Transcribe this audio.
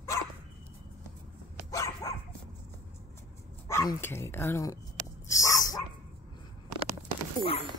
Okay, I don't.